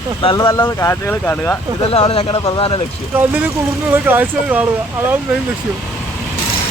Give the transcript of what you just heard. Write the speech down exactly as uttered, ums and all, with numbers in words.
നല്ല നല്ല കാഴ്ചകൾ കാണുക, ഇതെല്ലാമാണ് ഞങ്ങളുടെ പ്രധാന ലക്ഷ്യം. കണ്ണിന് കുളിർന്നുള്ള കാഴ്ചകൾ കാണുക, അതാണ് മെയിൻ ലക്ഷ്യം.